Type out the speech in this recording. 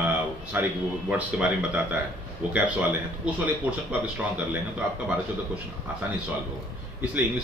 सारे वर्ड्स के बारे में बताता है, वो कैप्स वाले हैं, तो उस वाले पोर्शन को आप स्ट्रॉन्ग कर लेंगे तो आपका 12-14 क्वेश्चन आसानी सॉल्व होगा। इसलिए इंग्लिश।